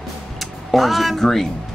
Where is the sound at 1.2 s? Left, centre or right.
Centre.